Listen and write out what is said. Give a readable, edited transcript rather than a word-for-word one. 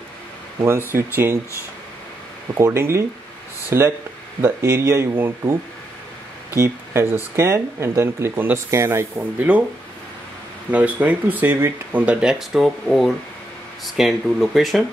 Once you change accordingly, select the area you want to keep as a scan and then click on the scan icon below. Now it's going to save it on the desktop or scan to location.